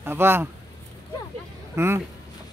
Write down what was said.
Apa?